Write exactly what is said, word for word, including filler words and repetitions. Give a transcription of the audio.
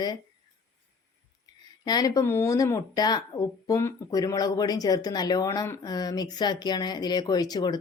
ഞാനിപ്പോൾ മൂന്ന് മുട്ട ഉപ്പും കുരുമുളക് പൊടിയും ചേർത്ത് നല്ലോണം മിക്സാക്കിയാണ് ഇതിലേക്ക് ഒഴിച്ചു കൊടുത്തത്.